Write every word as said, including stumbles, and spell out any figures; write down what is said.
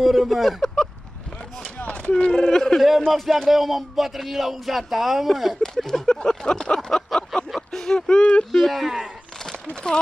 Mă? Ce moșneac, dar eu m-am îmbătrânit la ușa ta, mă? Yeah!